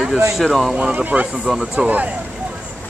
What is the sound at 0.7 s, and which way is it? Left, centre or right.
Speech, right.